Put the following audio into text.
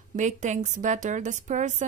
make things better. This person